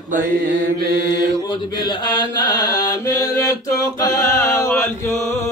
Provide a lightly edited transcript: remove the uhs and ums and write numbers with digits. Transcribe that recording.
طيب قطب الأنام التقى والجود.